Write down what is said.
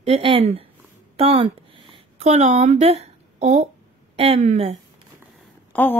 EN, tente. Colombe, OM.